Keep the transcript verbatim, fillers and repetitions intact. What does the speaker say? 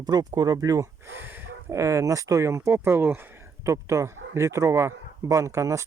Обробку роблю е, настоєм попелу, тобто літрова банка.